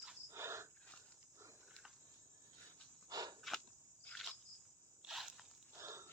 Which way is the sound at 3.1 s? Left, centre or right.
Right.